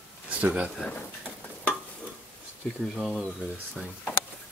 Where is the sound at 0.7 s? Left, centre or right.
Centre.